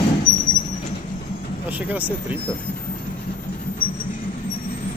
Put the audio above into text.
Achei que era C30.